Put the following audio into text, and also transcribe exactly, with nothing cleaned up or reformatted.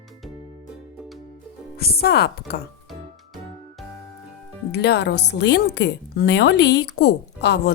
Сапка. Для рослинки не олійку, а